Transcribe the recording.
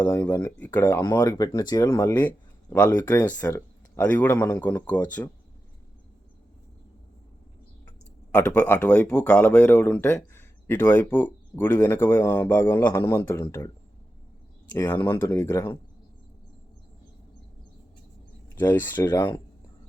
ఇవన్నీ ఇక్కడ అమ్మవారికి పెట్టిన చీరలు మళ్ళీ వాళ్ళు విక్రయిస్తారు. అది కూడా మనం కొనుక్కోవచ్చు. అటువైపు కాలభైరవుడు ఉంటే ఇటువైపు గుడి వెనుక భాగంలో హనుమంతుడు ఉంటాడు. ఇది హనుమంతుడి విగ్రహం. జై శ్రీరామ్.